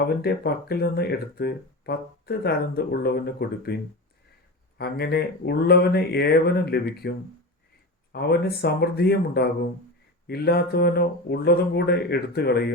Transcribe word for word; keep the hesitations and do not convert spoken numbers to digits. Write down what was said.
അവന്റെ പക്കൽ നിന്ന് എടുത്ത് പത്ത് താലന്ത് ഉള്ളവന് കൊടുപ്പിൻ. അങ്ങനെ ഉള്ളവന് ഏവനും ലഭിക്കും, അവന് സമൃദ്ധിയുമുണ്ടാകും. ഇല്ലാത്തവനോ ഉള്ളതും കൂടെ എടുത്തു കളയും.